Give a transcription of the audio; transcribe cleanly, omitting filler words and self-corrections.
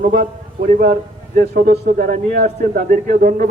ধন্যবাদ। পরিবার যে সদস্য যারা নিয়ে আসছেন তাদেরকেও ধন্যবাদ।